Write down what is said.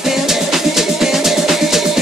(no speech)